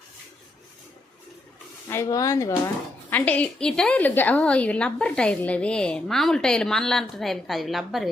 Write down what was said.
అది బాగుంది బాబా. అంటే ఈ టైర్లు, ఓ ఇవి లబ్బర్ టైర్లు, ఇవి మామూలు టైర్లు, మనలాంటి టైర్లు కాదు, ఇవి లబ్బర్.